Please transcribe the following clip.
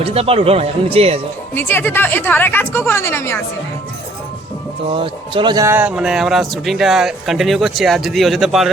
অযোধ্যা পাহাড় উঠো না, এখন নিচেই আছে। নিচে আছে, তাও এ ধারে কাজ কোনোদিন আমি আসি না। তো চলো, যারা মানে আমরা শুটিংটা কন্টিনিউ করছি, আর যদি অযোধ্যা পাহাড়।